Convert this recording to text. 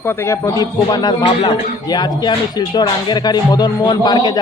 থেকে প্রদীপ কুমার নাথ ভাবলাম যে আজকে আমি শিলচর রাঙ্গিরখাড়ি মদন মোহন পার্কে।